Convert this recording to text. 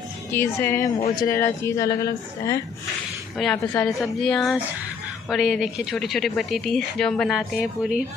चीज़ है, mozzarella cheese अलग अलग है। और यहाँ पे सारे सब्जियाँ, और ये देखिए छोटे छोटे बटेटी जो हम बनाते हैं पूरी।